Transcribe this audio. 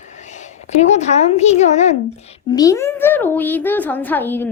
그리고 다음 피규어는 민드로이드 전사.